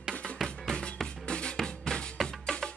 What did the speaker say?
(no speech)